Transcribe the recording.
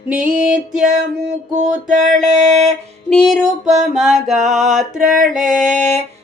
ನಿತ್ಯ ಮುಕುತಳೆ ನಿರುಪಮ ಗಾತ್ರಳೆ.